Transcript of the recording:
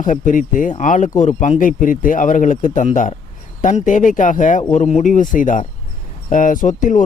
பிரித்து ஆளுக்கு ஒரு பங்கை பிரித்து அவர்களுக்கு தந்தார். தன் தேவைக்காக ஒரு முடிவு செய்தார். சொத்தில்.